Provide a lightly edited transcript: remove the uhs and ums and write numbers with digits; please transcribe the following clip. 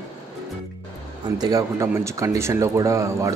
అంతేకాకుండా మంచి కండిషన్లో కూడా.